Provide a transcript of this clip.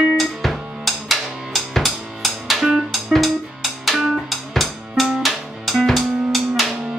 (no speech)